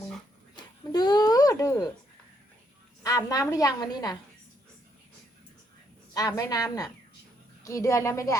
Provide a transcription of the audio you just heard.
มันดื้อดื้อ อาบน้ำหรือยังวันนี้นะ อาบไหมน้ำน่ะ กี่เดือนแล้วไม่ได้